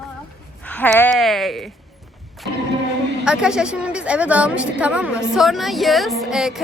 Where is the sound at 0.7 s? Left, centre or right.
Centre.